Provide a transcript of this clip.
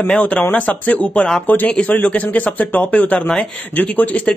मैं उतरा हूं ना सबसे ऊपर, आपको जो इस वाली लोकेशन के सबसे टॉप पे उतरना है, जो कि कुछ इस तरीके।